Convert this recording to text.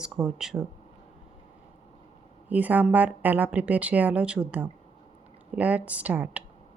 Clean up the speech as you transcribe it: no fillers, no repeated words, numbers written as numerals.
చేసుకోవచ్చు. ఈ సాంబార్ ఎలా ప్రిపేర్ చేయాలో చూద్దాం. Let's start.